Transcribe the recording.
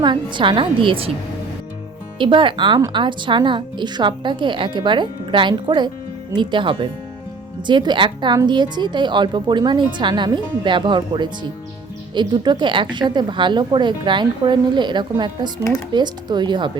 ছানা দিয়েছি। এবার আম আর ছানা এই সবটাকে একেবারে গ্রাইন্ড করে নিতে হবে। যেহেতু একটা আম দিয়েছি তাই অল্প পরিমাণে এই ছানা আমি ব্যবহার করেছি। এই দুটোকে একসাথে ভালো করে গ্রাইন্ড করে নিলে এরকম একটা স্মুথ পেস্ট তৈরি হবে।